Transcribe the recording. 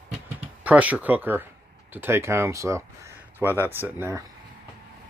Pressure cooker to take home, so that's why that's sitting there.